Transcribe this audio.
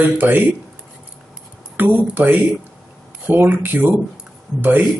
Pi 2 pi whole cube by.